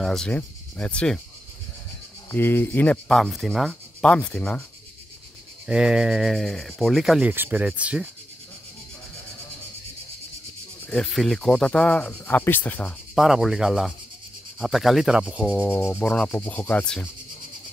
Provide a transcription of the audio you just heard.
Μαγαζί, έτσι. Είναι πάμφτηνα, πάμφτηνα. Πολύ καλή εξυπηρέτηση. Φιλικότατα, απίστευτα, πάρα πολύ καλά. Από τα καλύτερα που έχω, μπορώ να πω, που έχω κάτσει.